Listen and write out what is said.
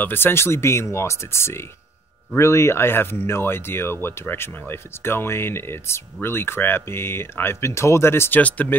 Of essentially being lost at sea. Really, I have no idea what direction my life is going. It's really crappy. I've been told that it's just the